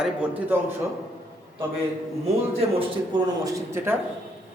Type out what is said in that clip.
বর্ধিত অংশ। তবে মূল যে মসজিদ, পুরনো মসজিদ যেটা,